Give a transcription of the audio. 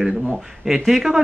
れども、定価が